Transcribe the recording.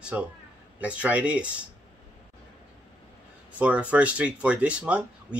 So, let's try this. For our first treat for this month, we